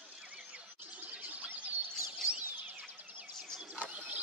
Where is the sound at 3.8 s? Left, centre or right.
Right.